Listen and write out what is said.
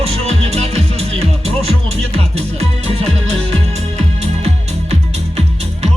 Прошу об'єднатися зліва. Прошу об'єднатися. Дівчата, ближче.